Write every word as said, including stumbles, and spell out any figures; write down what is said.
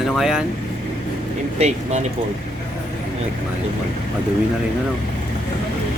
Ano nga yan? Intake manifold. Intake manifold. Madumi na rin, ano?